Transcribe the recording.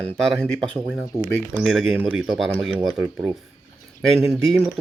Para hindi pasukin ng tubig pag nilagay mo rito para maging waterproof. Ngayon, hindi mo